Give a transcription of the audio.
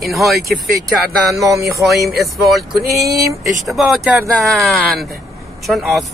این‌هایی که فکر کردند ما می‌خواهیم اسفالت کنیم اشتباه کردند، چون.